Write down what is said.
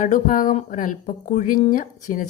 നടുഭാഗം ഒരല്പം കുഴിഞ്ഞ ചീന.